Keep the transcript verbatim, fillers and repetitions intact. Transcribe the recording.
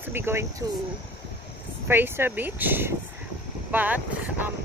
To be going to Fraser Beach, but um,